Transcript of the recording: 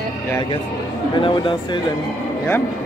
Yeah, I guess. Right now we're downstairs and yeah.